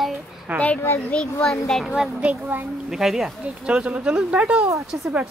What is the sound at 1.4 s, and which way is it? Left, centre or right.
Speech, centre.